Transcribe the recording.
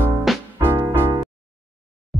(no speech)